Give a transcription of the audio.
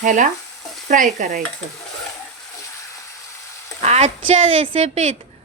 ह्याला फ्राय करायचं. आजच्या रेसिपीत.